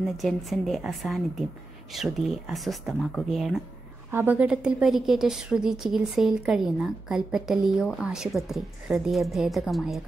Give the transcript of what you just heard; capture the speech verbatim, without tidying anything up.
ജെൻസന്റെ അസാന്നിധ്യം ശ്രുതിയെ അസ്വസ്ഥമാക്കുകയാണ്. അപകടത്തിൽ പരിക്കേറ്റ ശ്രുതി ചികിത്സയിൽ കഴിയുന്ന കൽപ്പറ്റ ലിയോ ആശുപത്രി ഹൃദയഭേദകമായ.